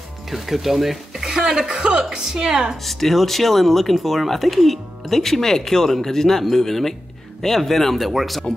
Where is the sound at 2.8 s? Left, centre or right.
Centre.